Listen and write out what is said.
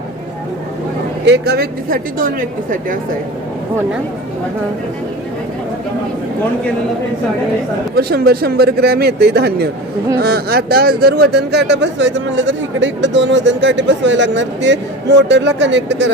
एका व्यक्तीसाठी, दोन व्यक्तीसाठी असं आहे. हो ना. 100-100 ग्रॅम येते धान्य. आता जर वजन काटा बसवायचं म्हणलं तर इकडे इकडे दोन वजन काटे बसवायला लागणार, ते मोटरला कनेक्ट करा.